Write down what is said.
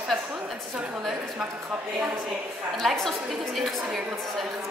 Vet goed en het is ook heel leuk, ze maakt ook grapjes. Het lijkt alsof ze niet heeft ingestudeerd wat ze zegt.